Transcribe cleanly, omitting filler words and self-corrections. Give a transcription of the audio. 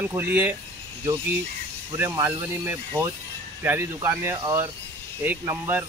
खोली है, जो कि पूरे मालवनी में बहुत प्यारी दुकान है और एक नंबर।